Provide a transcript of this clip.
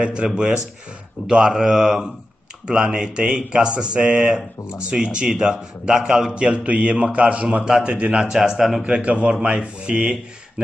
Trebuiesc doar planetei ca să se suicidă. Dacă ar cheltui măcar jumătate din aceasta, nu cred că vor mai fi.